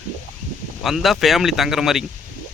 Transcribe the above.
வந்தால் ஃபேமிலி தங்குற மாதிரி.